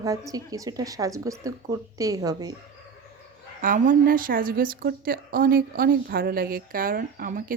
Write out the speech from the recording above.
ভাবছি কিছুটা সাজগোজ তো করতেই হবে। আমার না সাজগোজ করতে অনেক অনেক ভালো লাগে, কারণ আমাকে।